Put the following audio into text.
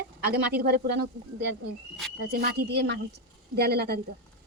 আগে মাটির ঘরে পুরানো হচ্ছে মাটি দিয়ে দেয়ালে লাতা দিত।